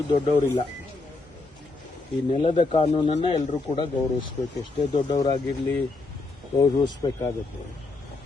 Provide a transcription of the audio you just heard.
ದೊಡ್ಡವರಿಲ್ಲ. ಈ ನೆಲದ ಕಾನೂನನ್ನು ಎಲ್ಲರೂ ಕೂಡ ಗೌರವಿಸಬೇಕು. ಎಷ್ಟೇ ದೊಡ್ಡವರಾಗಿರಲಿ, ಗೌರವಿಸಬೇಕಾಗುತ್ತೆ.